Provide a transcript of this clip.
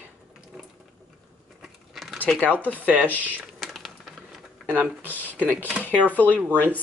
Take out the fish, and I'm going to carefully rinse